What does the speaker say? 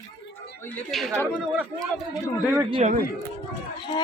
উঠেবে কি হবে?